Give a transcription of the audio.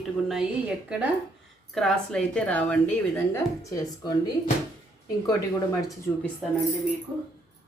ఉన్నాయి, ఎక్కడ క్రాస్లు అయితే రావండి. ఈ విధంగా చేసుకోండి. ఇంకోటి కూడా మడిచి చూపిస్తానండి మీకు.